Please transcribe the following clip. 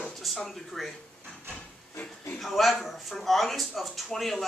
To some degree. However, from August of 2011.